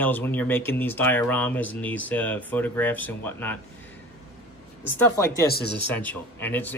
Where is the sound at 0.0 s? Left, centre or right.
Centre.